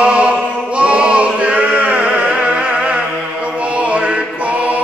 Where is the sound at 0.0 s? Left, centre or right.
Right.